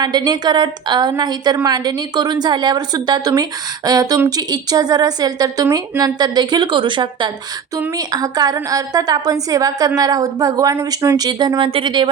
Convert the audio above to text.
मांडणी करत नाही तर मांडणी करून झाल्यावर सुद्धा तुम्ही तुमची इच्छा जर असेल तर तुम्ही नंतर देखील करू शकतात तुम्ही, कारण अर्थात आपण सेवा करणार आहोत भगवान विष्णूंची, धन्वंतरी.